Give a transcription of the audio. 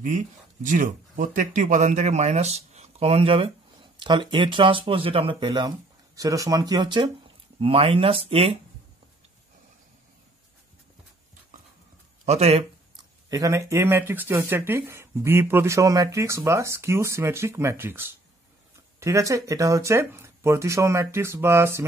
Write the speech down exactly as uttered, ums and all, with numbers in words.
B zero, প্রত্যেকটি উপাদান থেকে মাইনাস কমন যাবে। তাহলে এ ট্রান্সপোজ যেটা আমরা পেলাম সেটা সমান কি হচ্ছে? মাইনাস এ। অতএব এখানে এ ম্যাট্রিক্সটি হচ্ছে একটি বি প্রতিসম ম্যাট্রিক্স বা skew symmetric matrix. ঠিক আছে, এটা হচ্ছে প্রতিসম ম্যাট্রিক্স বা।